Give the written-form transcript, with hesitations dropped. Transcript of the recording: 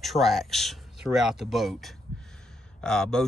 Tracks throughout the boat. Bow